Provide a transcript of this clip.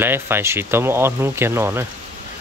Lấy phải chỉ tao mà ón nu kia nọ nữa.